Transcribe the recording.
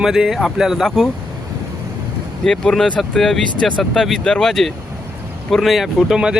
मध्ये आपल्याला दाखवू. हे पूर्ण 27च्या 27 दरवाजे पूर्ण या फोटोमध्ये.